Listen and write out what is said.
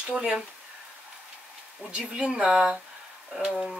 Что ли, удивлена.